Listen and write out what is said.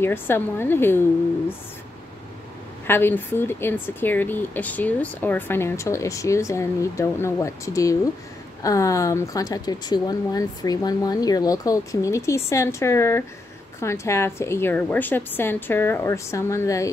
You're someone who's having food insecurity issues or financial issues and you don't know what to do, contact your 211, 311, your local community center, contact your worship center, or someone that